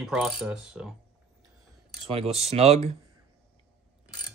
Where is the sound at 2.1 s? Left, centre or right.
Centre.